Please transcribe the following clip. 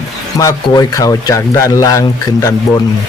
มาโกยข้าวจากด้านล่างขึ้นด้านบน